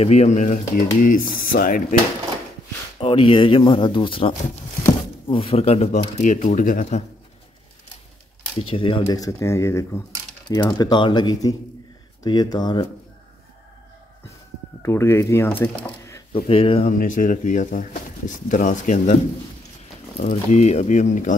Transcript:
अभी हमने रख दिया जी साइड पे। और ये जो हमारा दूसरा वूफर का डब्बा, ये टूट गया था पीछे से, आप देख सकते हैं। ये देखो यहाँ पे तार लगी थी, तो ये तार टूट गई थी यहाँ से, तो फिर हमने इसे रख दिया था इस दराज के अंदर। और जी अभी हम निकाल।